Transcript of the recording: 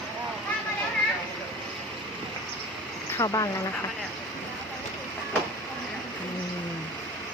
เข้าบ้านแล้วนะคะ